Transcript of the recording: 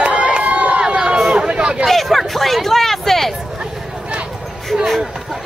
These were clean glasses!